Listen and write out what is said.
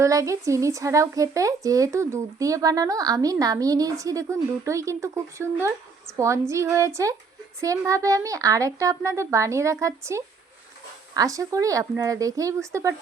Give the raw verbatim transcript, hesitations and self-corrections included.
লাগে চিনি ছাড়াও খেতে, যেহেতু দুধ দিয়ে বানানো। আমি নামিয়ে নিয়েছি, দেখুন দুটোই কিন্তু খুব সুন্দর স্পঞ্জি হয়েছে। সেমভাবে আমি আর একটা আপনাদের বানিয়ে দেখাচ্ছি, আশা করি আপনারা দেখেই বুঝতে পারছেন।